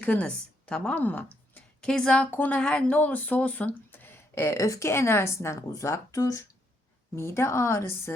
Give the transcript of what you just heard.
Çıkınız, tamam mı? Keza konu her ne olursa olsun öfke enerjisinden uzak dur. Mide ağrısı.